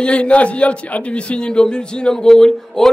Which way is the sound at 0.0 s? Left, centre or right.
Left.